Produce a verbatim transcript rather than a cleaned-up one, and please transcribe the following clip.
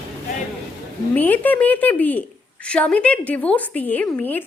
মেয়েতে মেয়েতে বিয়ে, স্বামীদের ডিভোর্স দিয়ে মেয়ে।